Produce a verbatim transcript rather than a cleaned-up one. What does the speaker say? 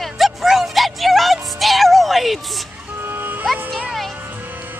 To prove that you're on steroids! What steroids?